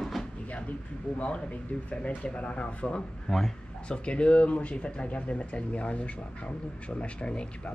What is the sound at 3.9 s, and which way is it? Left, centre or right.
Speech, left.